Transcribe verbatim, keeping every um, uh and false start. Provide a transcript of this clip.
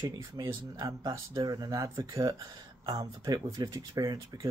For me as an ambassador and an advocate um, for people with lived experience, because.